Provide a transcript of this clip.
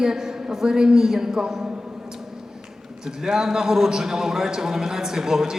Веремієнко. Для нагородження лауреатів у номінації «Благодійний